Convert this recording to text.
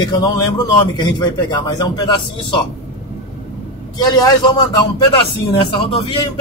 Que eu não lembro o nome que a gente vai pegar, mas é um pedacinho só. Que aliás vou mandar um pedacinho nessa rodovia e um